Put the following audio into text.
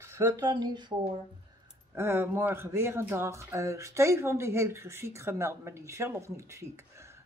Fut daar niet voor. Morgen weer een dag. Stefan die heeft zich ziek gemeld, maar die is zelf niet ziek.